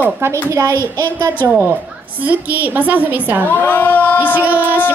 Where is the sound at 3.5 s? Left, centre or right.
Left.